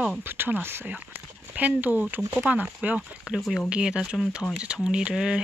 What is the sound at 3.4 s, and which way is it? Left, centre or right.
Speech, centre.